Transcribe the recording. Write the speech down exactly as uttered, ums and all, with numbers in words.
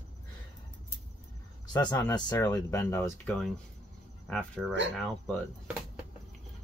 So that's not necessarily the bend I was going after right now, but.